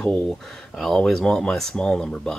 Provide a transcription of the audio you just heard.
I always want my small number box.